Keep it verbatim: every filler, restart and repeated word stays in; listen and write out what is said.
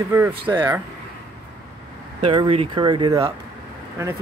Of earths there that are really corroded up, and if